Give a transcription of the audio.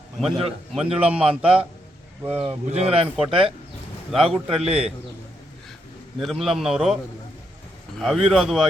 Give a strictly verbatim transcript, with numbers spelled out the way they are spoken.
ಮಂಜು ಮಂಜುಳಮ್ಮ ಅಂತ, ಭುಜಂಗರಾಯನಕೋಟೆ, ರಾಗುಟ್ರಳ್ಳಿ ನಿರ್ಮಲಮ್ಮನವರು ಅವಿರೋಧವಾಗಿ.